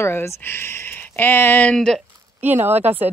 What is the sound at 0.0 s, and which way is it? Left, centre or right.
Speech, left.